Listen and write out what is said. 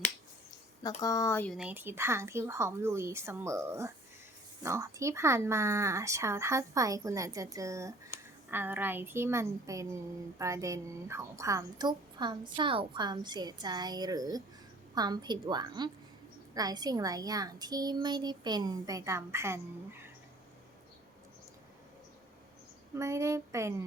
แล้วก็อยู่ในทิศทางที่พร้อมลุยเสมอ เนาะที่ผ่านมาชาวธาตุไฟคุณอาจจะเจอ อะไรที่มันเป็นประเด็นของความทุกข์ความเศร้าความเสียใจหรือความผิดหวัง หลายสิ่งหลายอย่างที่ไม่ได้เป็นไปตามแผน ไม่ได้เป็น